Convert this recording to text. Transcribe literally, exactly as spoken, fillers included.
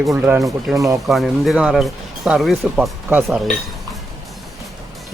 കൊണ്ടുവരാനും കുട്ടികളെ നോക്കാനും എന്തിനാ സർവീസ് പക്കാ സർവീസ്.